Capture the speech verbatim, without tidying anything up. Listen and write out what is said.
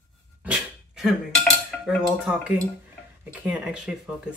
Trimming or while talking. I can't actually focus.